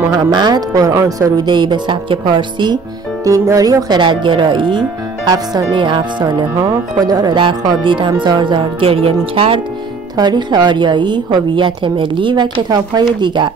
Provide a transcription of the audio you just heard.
محمد، قرآن سروده‌ای به سبک پارسی، دینداری و خردگرایی، افسانه افسانه ها، خدا را در خواب دیدم زار زار گریه می‌کرد، تاریخ آریایی، هویت ملی و کتاب‌های دیگر.